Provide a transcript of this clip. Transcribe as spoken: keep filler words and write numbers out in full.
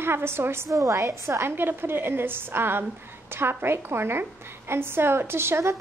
Have a source of the light, so I'm gonna put it in this um, top right corner. And so to show that